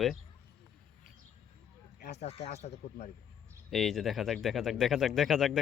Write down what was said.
আস্তে আস্তে আস্তে আস্তে ফুট মারবে। এই যে দেখা যাক, দেখা যাক, দেখা যাক, দেখা যাক।